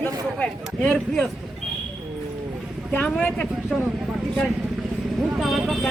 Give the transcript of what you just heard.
Air free असतो, त्यामुळे ते फ्रिक्शन होतं, बाकी काय नाही. भूत नावाचा.